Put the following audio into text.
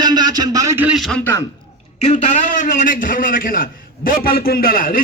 আছেন বারৈখালীর সন্তান, কিন্তু তারাও অনেক ধারণা রাখে না। গোপাল কুণ্ডলা।